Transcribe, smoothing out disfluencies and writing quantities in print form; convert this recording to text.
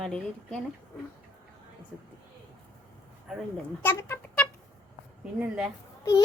മടിയിലിരിക്കാണ്. സുത്തി അവിടെ ഉണ്ട്. പിന്നെന്താ?